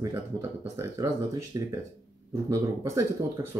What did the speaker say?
Рядом вот так вот поставить. Раз, два, три, четыре, пять. Друг на друга. Поставить это вот как соль.